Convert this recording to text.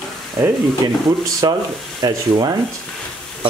है। You can put salt as you want.